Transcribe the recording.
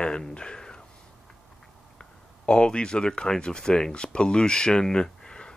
And all these other kinds of things, pollution,